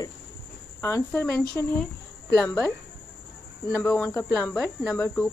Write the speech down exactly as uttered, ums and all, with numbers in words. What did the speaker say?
Answer mention है plumber, number one का plumber, number two.